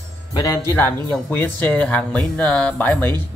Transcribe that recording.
Bên em chỉ làm những dòng QSC hàng Mỹ, bãi Mỹ.